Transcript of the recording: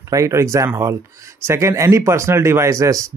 right, or exam hall. Second, any personal devices.